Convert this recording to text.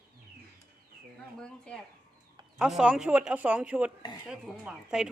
มาเบิ่งแซ่บ เอาสองชุด เอาสองชุด ใส่ถุงบ่ ใส่